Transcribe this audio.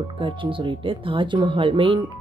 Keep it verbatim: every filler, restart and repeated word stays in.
உட்காட்சின்னு சொல்லிட்டு தாஜ்மஹால் மெயின்.